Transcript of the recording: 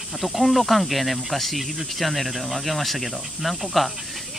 あとコンロ関係ね、昔日月チャンネルでもあげましたけど、何個か。